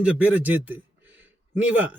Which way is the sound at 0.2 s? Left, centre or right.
Centre.